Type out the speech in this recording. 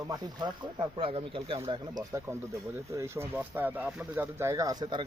মাটি ভরাট করে তারপর আগামীকালকে আমরা এখানে বস্তায় কন্দ দেবো। যেহেতু এই সময় বস্তা আপনাদের যাদের জায়গা আছে তারা।